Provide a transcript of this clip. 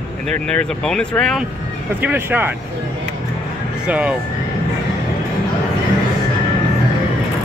And then there's a bonus round. Let's give it a shot. So.